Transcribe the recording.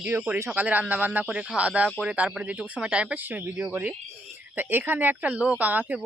Video করি, সকালে রান্না বান্না করে খাওয়া দাওয়া করে তারপরে যেটুকু সময় টাইম পাই সে সময় ভিডিও করি। তা এখানে একটা লোক আমাকে।